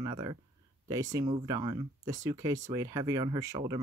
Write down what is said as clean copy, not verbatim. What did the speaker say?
Another. Dacey moved on. The suitcase weighed heavy on her shoulder.